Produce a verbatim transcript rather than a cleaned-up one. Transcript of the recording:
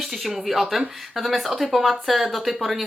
Się mówi o tym, natomiast o tej pomadce do tej pory nie.